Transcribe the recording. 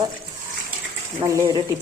നല്ലൊരു.